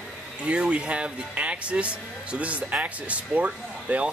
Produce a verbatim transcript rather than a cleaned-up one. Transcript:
Here we have the Axis. So this is the Axis Sport. They all